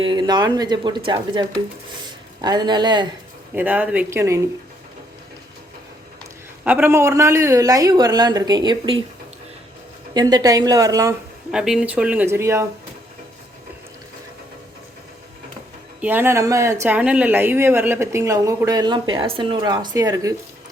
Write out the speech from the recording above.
நான்வெஜ்ஜை போட்டு சாப்பிட்டு சாப்பிட்டு. அதனால் ஏதாவது வைக்கணும் இனி. அப்புறமா ஒரு நாள் லைவ் வரலான் இருக்கேன். எப்படி எந்த டைமில் வரலாம் அப்படின்னு சொல்லுங்கள், சரியா? ஏன்னா நம்ம சேனலில் லைவே வரல பார்த்தீங்களா? உங்கள் கூட எல்லாம் பேசணும்னு ஒரு ஆசையாக இருக்குது.